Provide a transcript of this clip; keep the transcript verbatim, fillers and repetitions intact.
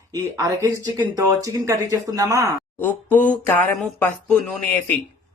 ఈ అర KG chicken తో చికెన్ కర్రీ చేసుకుందామా? ఉప్పు, కారము, పసుపు, నూనె వేసి.